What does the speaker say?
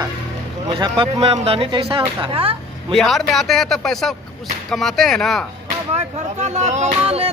मुजफ्फरपुर में आमदनी कैसा होता है? बिहार में आते हैं तो पैसा कमाते हैं ना। भाई खर्चा ला कमा।